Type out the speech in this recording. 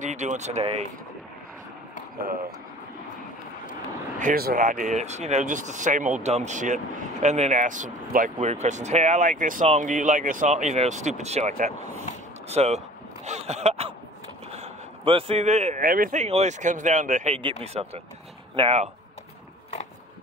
Are you doing today? Here's what I did. You know, just the same old dumb shit. And then ask like weird questions. Hey, I like this song. Do you like this song? You know, stupid shit like that. So, but see, everything always comes down to, hey, get me something. Now,